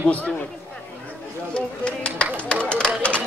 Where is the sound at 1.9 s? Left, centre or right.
Left.